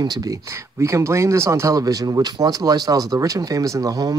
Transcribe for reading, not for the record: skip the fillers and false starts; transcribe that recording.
To be. We can blame this on television, which flaunts the lifestyles of the rich and famous in the homes.